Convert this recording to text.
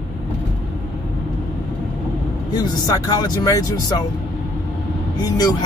He was a psychology major, so he knew